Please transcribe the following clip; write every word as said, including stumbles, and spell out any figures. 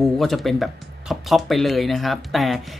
ก็จะเป็นแบบ top top ไปเลยนะครับ แต่